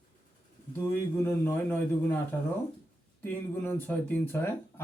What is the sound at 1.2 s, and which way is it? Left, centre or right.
Speech, centre.